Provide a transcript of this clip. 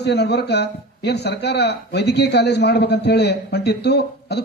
ನಡ್ಬರ್ಕ ಏನ್ ಸರ್ಕಾರ ವೈದ್ಯಕೀಯ ಕಾಲೇಜ್ ಮಾಡ್ಬೇಕಂತ ಹೇಳಿ ಹೊಂಟಿತ್ತು. ಅದು.